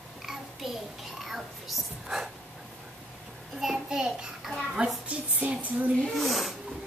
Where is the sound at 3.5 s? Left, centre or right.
Centre.